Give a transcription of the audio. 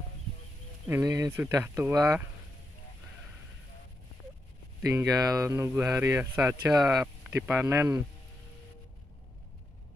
Ini sudah tua, tinggal nunggu hari saja dipanen.